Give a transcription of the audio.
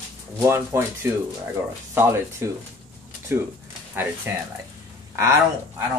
1.2, like a solid 2 out of 10. Like I don't.